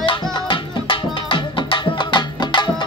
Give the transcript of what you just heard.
(no speech)